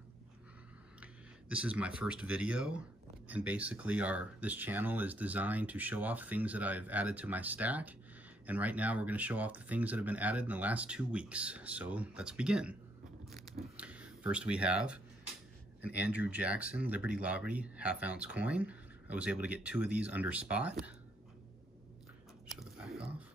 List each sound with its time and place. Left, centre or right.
1.5 s speech: centre
22.5 s chewing: centre